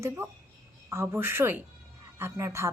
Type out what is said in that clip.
দেব? অবশ্যই আপনার ভাব।